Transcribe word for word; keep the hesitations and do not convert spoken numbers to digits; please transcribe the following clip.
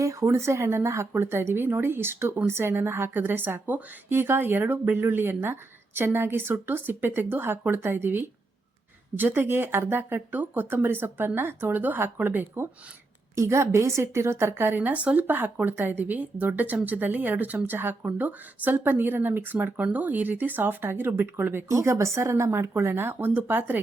ಹುಣಸೆ ಹಣ್ಣನ್ನು ಹಾಕ್ಕೊಳ್ತಾ ಇದ್ದೀವಿ. ನೋಡಿ, ಇಷ್ಟು ಹುಣಸೆ ಹಣ್ಣನ್ನು ಹಾಕಿದ್ರೆ ಸಾಕು. ಈಗ ಎರಡು ಬೆಳ್ಳುಳ್ಳಿಯನ್ನು ಚೆನ್ನಾಗಿ ಸುಟ್ಟು ಸಿಪ್ಪೆ ತೆಗೆದು ಹಾಕ್ಕೊಳ್ತಾ ಇದ್ದೀವಿ. ಜೊತೆಗೆ ಅರ್ಧ ಕಟ್ಟು ಕೊತ್ತಂಬರಿ ಸೊಪ್ಪನ್ನು ತೊಳೆದು ಹಾಕ್ಕೊಳ್ಬೇಕು. ಈಗ ಬೇಯಿಸಿಟ್ಟಿರೋ ತರಕಾರಿನ ಸ್ವಲ್ಪ ಹಾಕ್ಕೊಳ್ತಾ ಇದ್ದೀವಿ. ದೊಡ್ಡ ಚಮಚದಲ್ಲಿ ಎರಡು ಚಮಚ ಹಾಕ್ಕೊಂಡು ಸ್ವಲ್ಪ ನೀರನ್ನು ಮಿಕ್ಸ್ ಮಾಡಿಕೊಂಡು ಈ ರೀತಿ ಸಾಫ್ಟ್ ಆಗಿ ರುಬ್ಬಿಟ್ಕೊಳ್ಬೇಕು. ಈಗ ಬಸ್ಸಾರನ್ನ ಮಾಡ್ಕೊಳ್ಳೋಣ. ಒಂದು ಪಾತ್ರೆಗೆ.